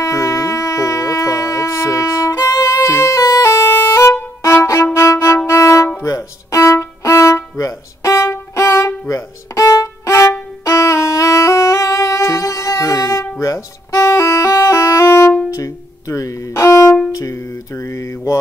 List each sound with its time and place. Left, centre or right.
0.0 s music: left
3.2 s music: left
4.9 s violin: left
5.5 s music: left